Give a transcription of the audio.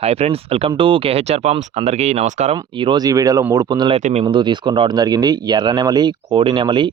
Hi friends, welcome to KHR farms. అందరికీ నమస్కారం. ఈ రోజు ఈ వీడియోలో మూడు పుంజులు అయితే మీ ముందుకు తీసుకుని రావడం జరిగింది. ఎర్ర నెమలి, కోడి నెమలి,